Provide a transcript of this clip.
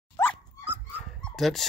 That's